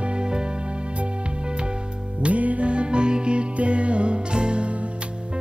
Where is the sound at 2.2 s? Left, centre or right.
Right.